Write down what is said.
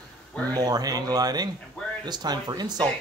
More hang gliding. This time for insult.